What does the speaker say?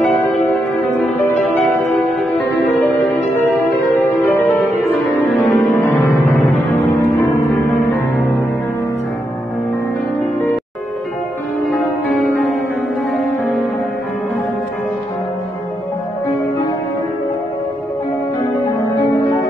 (no speech)